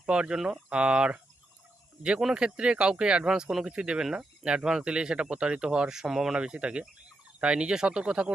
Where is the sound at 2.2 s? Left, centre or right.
Centre.